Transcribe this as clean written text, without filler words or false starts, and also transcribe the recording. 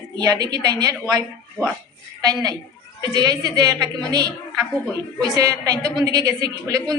ইয়া দেখি তাইনের ওয়াইফ হওয়া তাই নাই। তো জিগাইছে যে কাকিমণি কাকু কই? কইছে তাই তো কোন দিকে গেছে কি? বলে কোন।